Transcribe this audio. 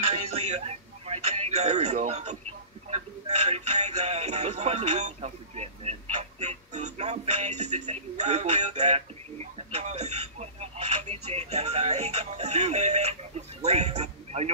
There we go. Let's find the Wiggles house again, man. Wiggles back. Dude, it's late. I know.